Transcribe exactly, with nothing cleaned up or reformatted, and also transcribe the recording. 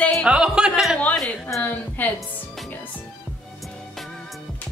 Oh. What I wanted. Um, heads, I guess.